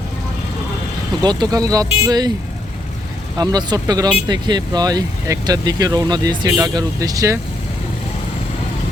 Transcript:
গতকাল রাত্রেই আমরা চট্টগ্রাম থেকে প্রায় 1টার দিকে রওনা দিয়েছি ঢাকার উদ্দেশ্যে।